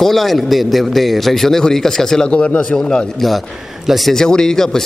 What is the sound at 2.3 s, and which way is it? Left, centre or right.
Speech, left.